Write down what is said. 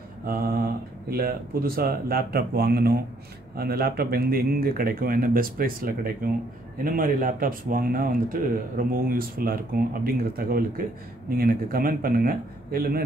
இல்லை புதுசாக லேப்டாப் வாங்கணும், அந்த லேப்டாப் வந்து எங்கே கிடைக்கும், என்ன பெஸ்ட் ப்ரைஸில் கிடைக்கும், என்ன மாதிரி லேப்டாப்ஸ் வாங்கினா வந்துட்டு ரொம்பவும் யூஸ்ஃபுல்லாக இருக்கும் அப்படிங்கிற தகவலுக்கு நீங்கள் எனக்கு கமெண்ட் பண்ணுங்கள். இல்லைன்னா